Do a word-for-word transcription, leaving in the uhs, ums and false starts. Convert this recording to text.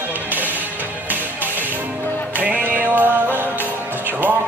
陪你忘了。